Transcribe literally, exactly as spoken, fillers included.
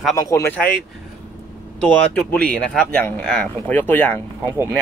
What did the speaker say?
ครับบางคนไปใช้ ตัวจุดบุหรี่นะครับ อย่างอ่าผมขอยกตัวอย่างของผมเนี่ย